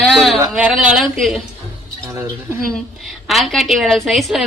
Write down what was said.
விரல் அளவுக்கு, ஆள்காட்டி விரல் சைஸ்ல.